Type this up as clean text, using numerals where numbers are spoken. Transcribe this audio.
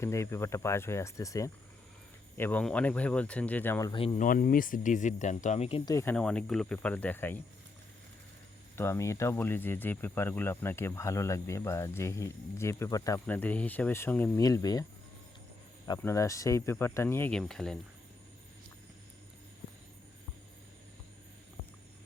কিন্তু এই পেপারটা পাস হয়ে আসতেছে। এবং অনেক ভাই বলছেন যে জামাল ভাই নন মিস ডিজিট দেন, তো আমি কিন্তু এখানে অনেকগুলো পেপার দেখাই। তো আমি এটাও বলি যে যে পেপারগুলো আপনাকে ভালো লাগবে বা যে পেপারটা আপনাদের হিসাবের সঙ্গে মিলবে, আপনারা সেই পেপারটা নিয়ে গেম খেলেন।